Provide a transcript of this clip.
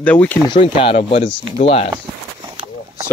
That we can drink out of, but it's glass.